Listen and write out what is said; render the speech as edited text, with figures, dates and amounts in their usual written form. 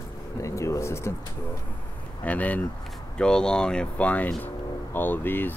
Thank you, assistant. And then go along and find all of these.